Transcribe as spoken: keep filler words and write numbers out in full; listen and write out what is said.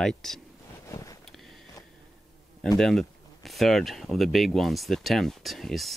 And then the third of the big ones, the tent, is.